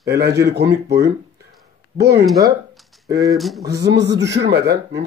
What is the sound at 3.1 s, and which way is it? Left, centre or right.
Speech, centre.